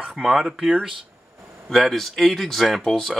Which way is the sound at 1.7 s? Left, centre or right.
Centre.